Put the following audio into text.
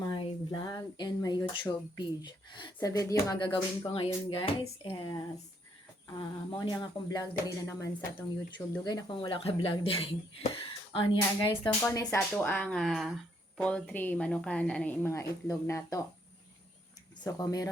My vlog and my YouTube page. Sa video nga gagawin ko ngayon, guys, is mao niya nga akong vlog diri na naman sa atong YouTube. Dugay na akong wala ka vlog diri. Onya guys, tungkol ni sa ato ang poultry manukan, ano yung mga itlog nato. So kung meron